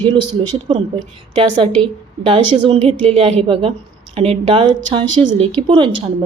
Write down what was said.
ही लुसलुशीत पुरणपोळी. त्यासाठी डाळ शिजवून घेतलेली आहे बघा, आणि डाळ छान शिजली की पुरण छान.